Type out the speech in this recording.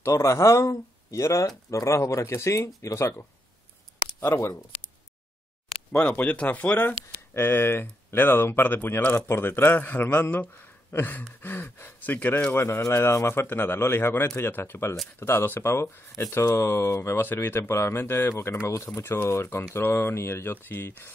Todo rajado. Y ahora lo rajo por aquí así y lo saco. Ahora vuelvo. Bueno, pues ya está afuera. Le he dado un par de puñaladas por detrás al mando. Si queréis, bueno, le he dado más fuerte, nada. Lo he lijado con esto y ya está, chuparla. Total, 12 pavos. Esto me va a servir temporalmente porque no me gusta mucho el control ni el joystick.